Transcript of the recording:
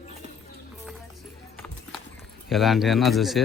ఎలాంటివన్నా చూసి.